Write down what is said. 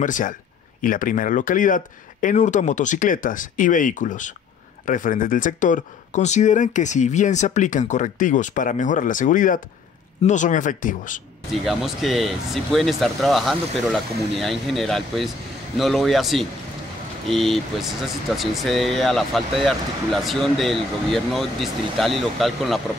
Comercial y la primera localidad en hurto a motocicletas y vehículos. Referentes del sector consideran que si bien se aplican correctivos para mejorar la seguridad, no son efectivos. Digamos que sí pueden estar trabajando, pero la comunidad en general pues no lo ve así. Y pues esa situación se debe a la falta de articulación del gobierno distrital y local con la propia